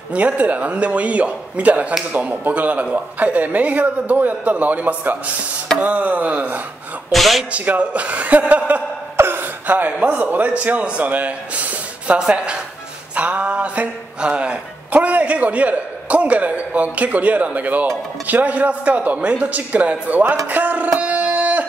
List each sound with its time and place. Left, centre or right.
0.1 s speech: right
7.1 s speech: centre
7.5 s speech: right
9.1 s a sound: right
9.7 s speech: right
12.2 s a woman's voice: centre
13.1 s speech: right
20.4 s a sound: right